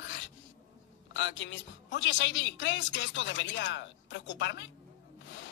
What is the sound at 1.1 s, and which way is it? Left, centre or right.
A man's voice, left.